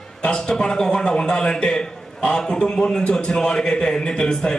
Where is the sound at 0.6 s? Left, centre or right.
Centre.